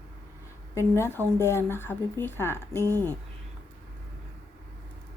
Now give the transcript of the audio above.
เป็นเนื้อทองแดงนะคะพี่ๆค่ะนี่